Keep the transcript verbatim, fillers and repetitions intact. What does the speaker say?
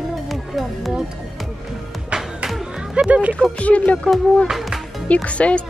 Новую кроватку. Это вообще для кого? икс эс.